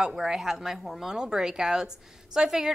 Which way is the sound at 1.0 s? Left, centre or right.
Centre.